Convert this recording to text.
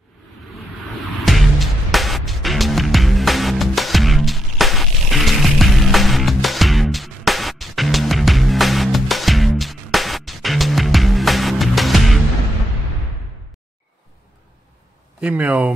Είμαι ο